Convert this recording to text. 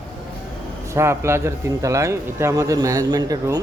শাহ প্লাজার তিনতলায়। এটা আমাদের ম্যানেজমেন্টের রুম।